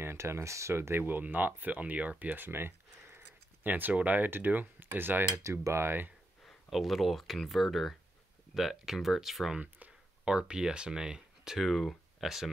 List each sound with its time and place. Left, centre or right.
0.0 s speech: right
5.2 s speech: right
6.4 s speech: centre
9.6 s a sound: right
10.2 s speech: centre